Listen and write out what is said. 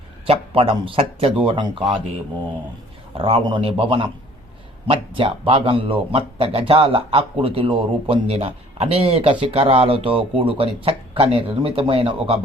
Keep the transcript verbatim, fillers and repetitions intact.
చెప్పడం సత్యదూరం కాదేమో. రావణుని భవనం మధ్య భాగంలో మత్త గజాల ఆకృతిలో రూపొందిన అనేక శిఖరాలతో కూడుకొని చక్కని నిర్మితమైన ఒక.